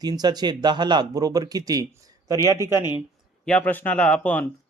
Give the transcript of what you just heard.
3चा छेद 10 लाख बरोबर किती? तर या ठिकाणी या प्रश्नाला आपण